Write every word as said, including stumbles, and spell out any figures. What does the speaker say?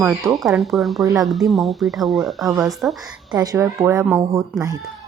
मळतो, कारण पुरणपोळीला अगदी मऊ पीठ हवं हवं असतं, त्याशिवाय पोळ्या मऊ होत नाहीत.